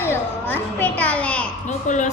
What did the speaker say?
હોસ્પિટલે. ગોકુલ.